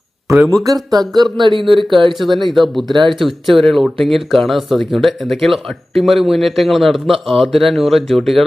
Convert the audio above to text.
പ്രമുഖർ തകർന്നടിയുന്ന ഒരു കാഴ്ച തന്നെ ഇതാ ബുധനാഴ്ച ഉച്ചവരെയുള്ള വോട്ടിങ്ങിൽ കാണാൻ സാധിക്കുന്നുണ്ട്. എന്തൊക്കെയുള്ള അട്ടിമറി മുന്നേറ്റങ്ങൾ നടത്തുന്ന ആതിര നൂറ, ജ്യോതിക.